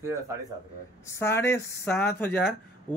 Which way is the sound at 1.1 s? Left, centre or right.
Centre.